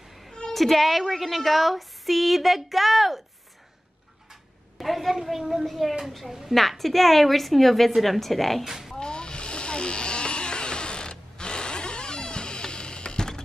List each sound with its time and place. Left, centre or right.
0.5 s a woman's voice: centre
4.3 s a sound: centre
5.1 s a woman's voice: centre
8.6 s speech: centre
8.9 s snoring: left